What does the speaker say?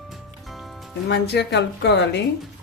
మంచిగా కలుపుకోవాలి.